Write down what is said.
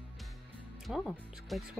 Oh, it's quite small.